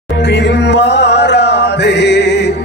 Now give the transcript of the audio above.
പിന്മാറാതെ.